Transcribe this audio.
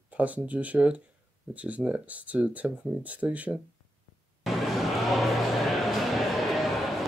Passenger shed, which is next to Temple Meads Station.